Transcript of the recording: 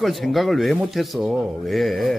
생각을 왜 못했어? 왜?